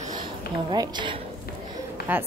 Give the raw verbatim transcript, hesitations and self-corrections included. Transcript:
All right. That's